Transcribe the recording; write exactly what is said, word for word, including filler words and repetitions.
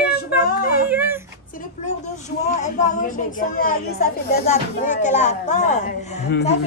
Joie. C'est des pleurs de joie. Elle va rejoindre son mari. Ça fait des années qu'elle attend. Ça fait.